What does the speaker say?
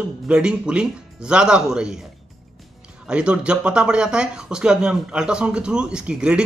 Bleeding pulling ज़्यादा हो रही है। अभी तो जब पता पड़ जाता है उसके बाद में हम अल्ट्रासाउंड के थ्रू इसकी ग्रेडिंग।